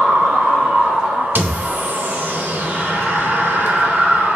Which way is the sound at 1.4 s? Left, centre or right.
Right.